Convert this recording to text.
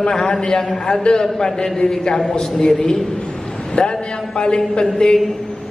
Kelemahan yang ada pada diri kamu sendiri, dan yang paling penting,